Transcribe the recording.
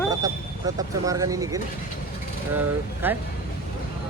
प्रतापच्या मार्गाने निघेल. काय?